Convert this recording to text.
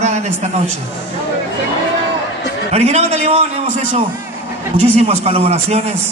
En esta noche. Original de Limón, hemos hecho muchísimas colaboraciones.